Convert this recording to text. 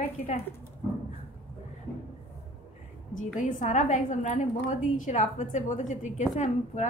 Packet है जी। तो ये सारा बैग समरा ने बहुत ही शराफत से, बहुत अच्छे तरीके से हम पूरा।